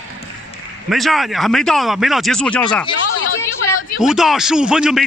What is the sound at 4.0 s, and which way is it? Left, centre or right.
Speech, centre.